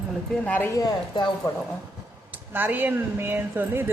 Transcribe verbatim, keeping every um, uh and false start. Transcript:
உங்களுக்கு நிறைய தேவைப்படும். நிறைய மீன்ஸ் வந்து இது.